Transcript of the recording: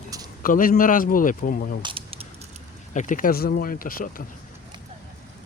Колись ми раз були, по-моєму. Як ти кажеш зимою, то що там?